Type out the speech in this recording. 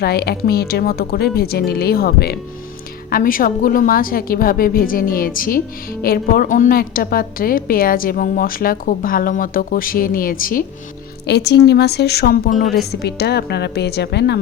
প্রায় 1 মিনিটের মতো করে ভেজে নিলেই হবে। আমি সবগুলো মাছ একইভাবে ভেজে নিয়েছি। এরপর অন্য একটা পাত্রে পেঁয়াজ এবং মশলা খুব ভালো মতো কষিয়ে নিয়েছি। এই চিংড়ি মাছের সম্পূর্ণ রেসিপিটা আপনারা পেয়ে যাবেন।